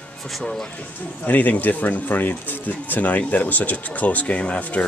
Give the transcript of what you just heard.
For sure lucky. Anything different in front of you tonight that it was such a close game after?